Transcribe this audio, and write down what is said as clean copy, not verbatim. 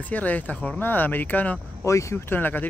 Cierre de esta jornada americano, hoy Houston en la categoría.